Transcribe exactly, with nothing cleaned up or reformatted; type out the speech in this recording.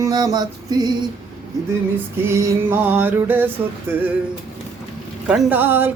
മത്തി, ഇത് മിസ്കീന്മാരുടെ സ്വത്ത്. കണ്ടാൽ.